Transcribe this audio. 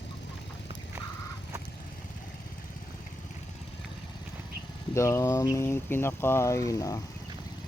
Daming kinakain ah.